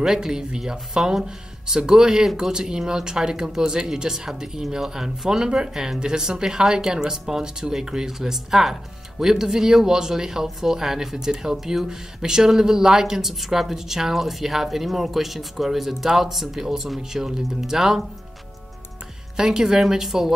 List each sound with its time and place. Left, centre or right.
0.0 s speech: centre
19.3 s speech: centre